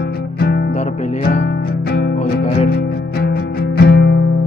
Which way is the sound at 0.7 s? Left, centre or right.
Left.